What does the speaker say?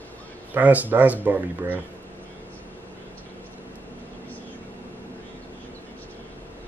That's bummy, bro.